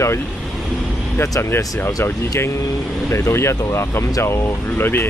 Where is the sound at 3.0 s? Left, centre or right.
Left.